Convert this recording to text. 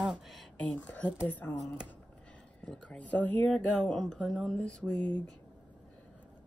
Out and put this on. Look crazy. So here I go. I'm putting on this wig.